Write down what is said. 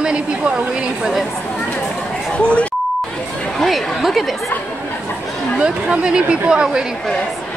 Many people are waiting for this. Holy wait, look at this. Look how many people are waiting for this.